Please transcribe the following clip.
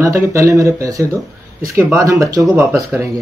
था कि पहले मेरे पैसे दो, इसके बाद हम बच्चों को वापस करेंगे।